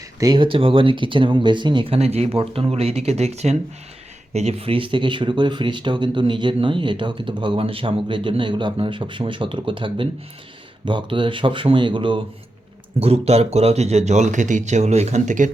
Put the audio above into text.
তো এই হচ্ছে ভগবানের কিচেন এবং বেসিন। এখানে যেই বর্তনগুলো এইদিকে দেখছেন, এই যে ফ্রিজ থেকে শুরু করে, ফ্রিজটাও কিন্তু নিজের নয়, এটাও কিন্তু ভগবানের সামগ্রীর জন্য। এগুলো আপনারা সবসময় সতর্ক থাকবেন। ভক্তদের সবসময় এগুলো গুরুত্ব আরোপ করা উচিত যে জল খেতে ইচ্ছে হলো এখান থেকে।